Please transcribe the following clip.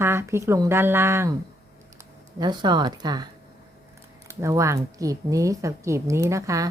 พลิกลงด้านล่าง แล้วสอดค่ะ ระหว่างกลีบนี้กับกลีบนี้นะคะ